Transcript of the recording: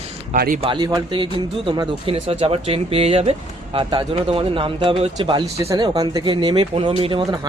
আর এই বালি হল্ট থেকে কিন্তু তোমরা দক্ষিণেশ্বর যাওয়ার ট্রেন পেয়ে যাবে। আর তার জন্য তোমাদের নামতে হবে হচ্ছে বালি স্টেশনে। ওখান থেকে নেমে 15 মিনিটের মতন।